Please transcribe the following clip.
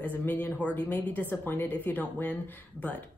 As a minion horde, you may be disappointed if you don't win, but